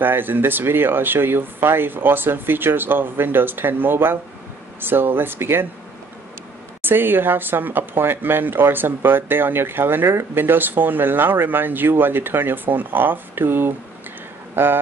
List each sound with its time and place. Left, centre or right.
0.0 s speech: right
6.8 s speech: right